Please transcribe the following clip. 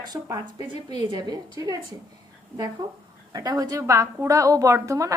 105 পেজে পেয়ে যাবে, ঠিক আছে। দেখো এটা হচ্ছে বাঁকুড়া ও বর্ধমান।